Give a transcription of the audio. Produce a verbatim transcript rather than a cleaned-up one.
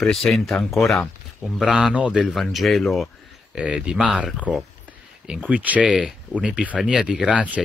presenta ancora un brano del Vangelo eh, di Marco, in cui c'è un'epifania di grazia.